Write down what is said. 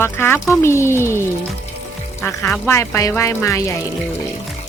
ลาคาร์ฟก็มี ปลาคาร์ฟว่ายไปว่ายมาใหญ่เลย